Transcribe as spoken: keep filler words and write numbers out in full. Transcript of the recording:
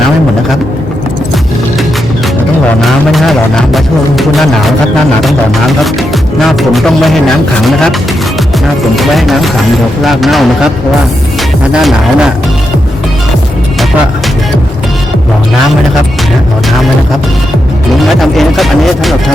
น้ำให้หมดนะครับ เราต้องหล่อน้ำไว้นะฮะหล่อน้ำไว้ช่วงช่วงหน้าหนาวนะครับหน้าหนาวต้องหล่อน้ำครับ หน้าฝนต้องไม่ให้น้ำขังนะครับ หน้าฝนต้องไม่ให้น้ำขังเดี๋ยวรากเน่านะครับ เพราะว่าถ้าหน้าหนาวน่ะ แล้วก็ หล่อน้ำไว้นะครับนะหล่อน้ำไว้นะครับ เลี้ยงไว้ทำเองนะครับ อันนี้สำหรับ